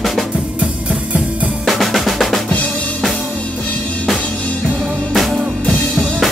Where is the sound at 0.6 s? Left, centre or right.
Right.